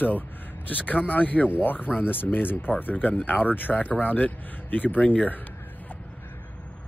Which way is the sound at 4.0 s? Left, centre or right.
Left.